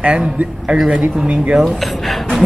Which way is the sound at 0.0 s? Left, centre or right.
Right.